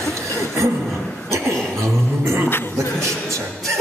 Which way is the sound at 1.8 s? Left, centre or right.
Right.